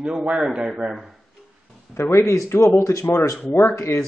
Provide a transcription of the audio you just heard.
No wiring diagram. The way these dual voltage motors work is